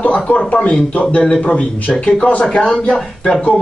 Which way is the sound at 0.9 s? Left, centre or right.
Left.